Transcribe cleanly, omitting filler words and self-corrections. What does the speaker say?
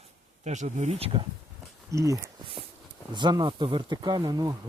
Теж однорічка і занадто вертикальна, ну.